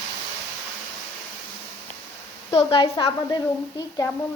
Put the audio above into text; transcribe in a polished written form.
তো গাইস, আমাদের রুমটি কেমন?